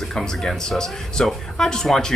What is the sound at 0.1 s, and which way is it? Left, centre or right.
Speech, centre.